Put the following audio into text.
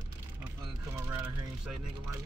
Motherfucker come around and hear him say, nigga, like,